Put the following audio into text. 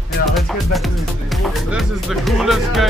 Yeah, let's get back to it. This is the coolest guy.